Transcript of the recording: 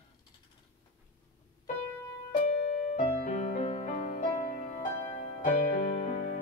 (no speech)